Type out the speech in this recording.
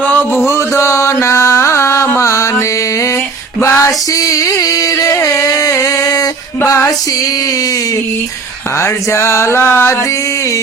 প্রভু না মানে বাসি রে বাসি, আর জ্বালা।